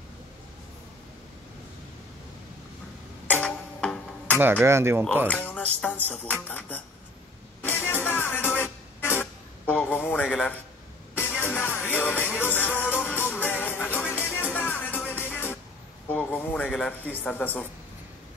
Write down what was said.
Ma grandi montaggio. Vorrei una stanza vuota da Luogo comune che Io vengo solo con me. Luogo comune che l'artista da.